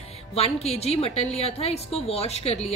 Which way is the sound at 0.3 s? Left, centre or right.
Left.